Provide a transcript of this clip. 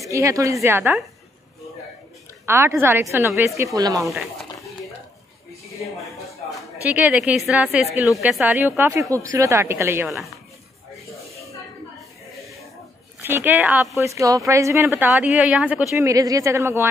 इसकी है थोड़ी ज़्यादा, 8190 इसकी फुल अमाउंट है। ठीक है, देखिए इस तरह से इसकी लुक है सारी और काफ़ी खूबसूरत आर्टिकल है ये वाला। ठीक है, आपको इसके ऑफ प्राइस भी मैंने बता दी है। यहाँ से कुछ भी मेरे ज़रिए से अगर मंगवाना।